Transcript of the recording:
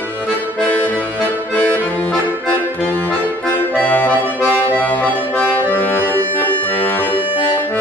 (no speech)